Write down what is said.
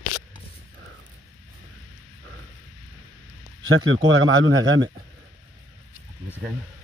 شكل الكوبرا يا جماعة لونها غامق.